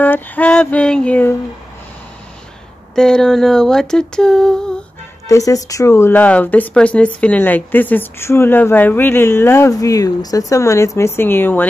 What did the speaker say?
Not having you, they don't know what to do. This is true love. This person is feeling like this is true love. I really love you. So someone is missing you. One.